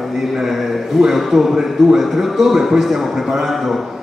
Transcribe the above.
Il 2 ottobre, 2 e 3 ottobre, poi stiamo preparando.